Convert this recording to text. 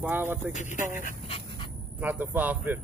5, I think it's called. Not the 550.